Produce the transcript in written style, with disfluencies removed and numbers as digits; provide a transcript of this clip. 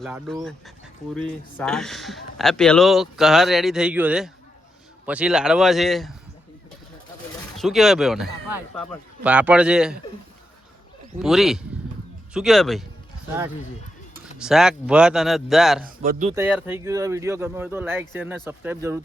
લાડુ, પૂરી, શાક. આ પેલો કહાર રેડી થઈ ગયો છે. પછી લાડવા છે. શું કહેવાય ભાઈ ઓને? પાપડ છે, પૂરી, શું કહેવાય ભાઈ? શાક, ભાત અને દાળ બધું તૈયાર થઈ ગયું છે. વિડીયો ગમ્યો હોય તો લાઈક, શેર અને સબસ્ક્રાઈબ જરૂર.